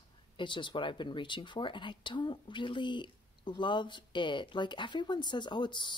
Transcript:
It's just what I've been reaching for, and I don't really love it. Like, everyone says, oh, it's